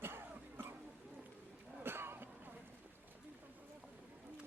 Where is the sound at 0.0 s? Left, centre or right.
Right.